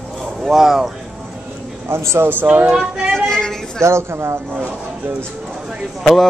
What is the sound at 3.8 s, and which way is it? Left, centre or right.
Speech, right.